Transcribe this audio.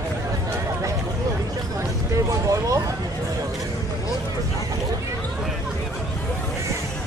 Volleyball?